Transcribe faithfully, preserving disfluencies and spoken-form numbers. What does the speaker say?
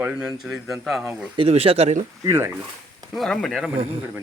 ಅಳಿವಿನಂಚಲ್ಲಿ ಇದ್ದಂಥ ಹಾವುಗಳು. ಇದು ವಿಷಕಾರಿನ? ಇಲ್ಲ ಇಲ್ಲ, ನೀವು ಆರಾಮ್ ಬನ್ನಿ, ಆರಾಮ್ ಬನ್ನಿ, ಮುಂದ್ಗಡೆ ಬನ್ನಿ.